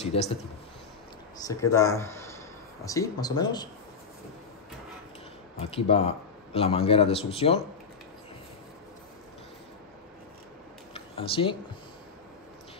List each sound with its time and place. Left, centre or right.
0.0 s a man's voice: left
1.4 s speech: centre
5.6 s a man's voice: centre
10.9 s a sound: centre